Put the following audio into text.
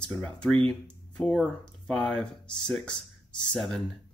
It's been about 3, 4, 5, 6, 7,